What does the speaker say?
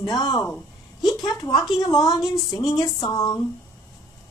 No, he kept walking along and singing his song.